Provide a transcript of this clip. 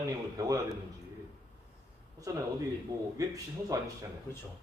배워야 되는지. 그렇잖아요. 어디 뭐 UFC 선수 아니시잖아요. 그렇죠.